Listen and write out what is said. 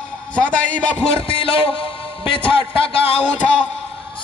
सदैव फुर्तिलो बेछट्ट गाउँछ।